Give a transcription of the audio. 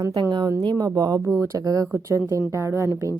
ప్రశాంతంగా ఉంది. మా బాబు చక్కగా కూర్చొని తింటాడు అనిపించింది.